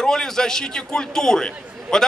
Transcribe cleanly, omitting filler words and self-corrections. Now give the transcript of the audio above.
Роли в защите культуры.